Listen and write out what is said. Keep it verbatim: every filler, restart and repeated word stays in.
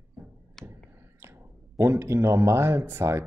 Und in normalen Zeiten